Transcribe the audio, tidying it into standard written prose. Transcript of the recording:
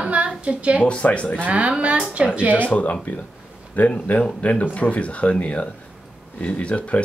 Both sides actually. You just hold the armpit. Then the proof is hernia. You just press.